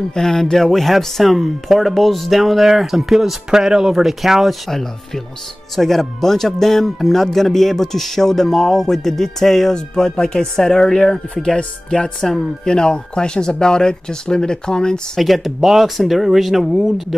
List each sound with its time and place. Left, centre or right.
0.1 s speech: centre
0.7 s speech: centre
3.4 s speech: right
3.9 s speech: centre
4.6 s speech: centre
11.5 s speech: left
15.1 s speech: centre